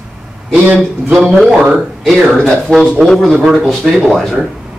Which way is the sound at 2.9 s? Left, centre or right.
Centre.